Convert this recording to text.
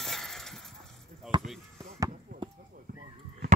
That was weak.